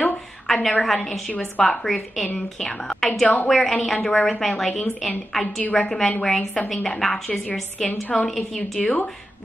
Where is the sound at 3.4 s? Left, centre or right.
Centre.